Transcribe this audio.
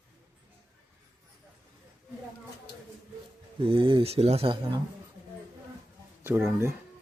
ఈ శిలాశాసనం చూడండి.